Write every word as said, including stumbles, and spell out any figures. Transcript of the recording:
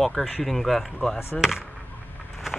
Walker shooting glasses.